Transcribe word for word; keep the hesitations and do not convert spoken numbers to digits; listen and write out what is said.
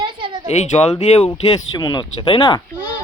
এই জল দিয়ে উঠে এসছে মনে হচ্ছে, তাই না?